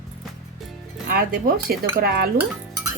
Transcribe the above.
আর দেব সেদ্ধ করা আলু।